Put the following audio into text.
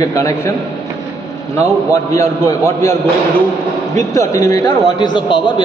Connection. Now what we are going to do with the attenuator, what is the power we